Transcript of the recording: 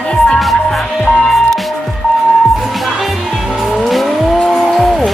20 นะคะ โอ้